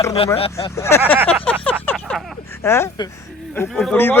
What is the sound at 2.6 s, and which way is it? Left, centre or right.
Speech, left.